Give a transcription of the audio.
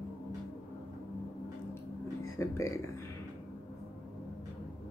Ahí se pega.